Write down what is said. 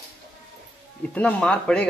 इतना मार पड़ेगा।